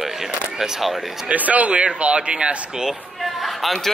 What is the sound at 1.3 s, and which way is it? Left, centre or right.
Speech, right.